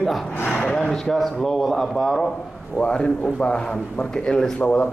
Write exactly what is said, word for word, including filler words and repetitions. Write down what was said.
Ah barnaamijkaas loo wada abbaaro. Waa arrin u baahan marka in laysla wada.